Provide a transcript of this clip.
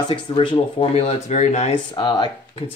Classics, the original formula. It's very nice. I consider